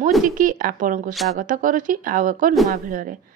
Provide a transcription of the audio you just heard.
ମୁଁ ଚିକି ଆପଣଙ୍କୁ ସ୍ୱାଗତ କରୁଛି ଆଉ ଏକ ନୂଆ ଭିଡ଼ିଓରେ।